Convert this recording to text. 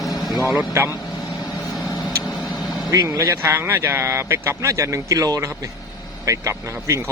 รอรถดำ วิ่งระยะทางน่าจะไปกลับน่าจะ1 กิโลนะครับนี่ ไปกลับนะครับวิ่งเข้า